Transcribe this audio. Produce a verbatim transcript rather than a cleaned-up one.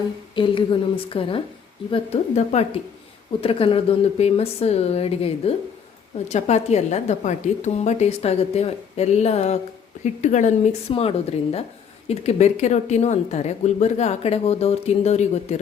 ಎಲ್ರಿಗೂ ನಮಸ್ಕಾರ. ಇವತ್ತು ದಪಾಟಿ, ಉತ್ತರ ಕನ್ನಡದೊಂದು ಫೇಮಸ್ ಅಡುಗೆ ಇದು. ಚಪಾತಿ ಅಲ್ಲ, ದಪಾಟಿ. ತುಂಬ ಟೇಸ್ಟ್ ಆಗುತ್ತೆ. ಎಲ್ಲ ಹಿಟ್ಟುಗಳನ್ನು ಮಿಕ್ಸ್ ಮಾಡೋದ್ರಿಂದ ಇದಕ್ಕೆ ಬೆರಕೆ ರೊಟ್ಟಿನೂ ಅಂತಾರೆ. ಗುಲ್ಬರ್ಗ ಆ ಕಡೆ ಹೋದವ್ರು ತಿಂದವ್ರಿಗೆ ಗೊತ್ತಿರುತ್ತೆ.